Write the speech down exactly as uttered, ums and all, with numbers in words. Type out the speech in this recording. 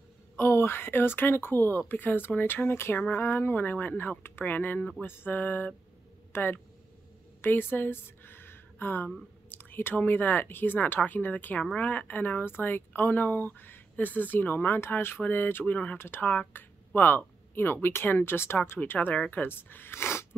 Oh, it was kinda cool because when I turned the camera on, when I went and helped Brandon with the bed bases, um, he told me that he's not talking to the camera, and I was like, oh no, this is, you know, montage footage. We don't have to talk. Well, you know, we can just talk to each other 'cause